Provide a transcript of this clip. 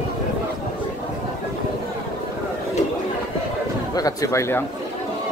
Ka chibai leh ang.